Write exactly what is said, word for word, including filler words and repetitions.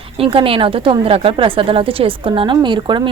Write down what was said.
ఇంకా నేనైతే తొమ్మిది రకాల ప్రసాదాలు అయితే చేసుకున్నాను. మీరు కూడా మీ.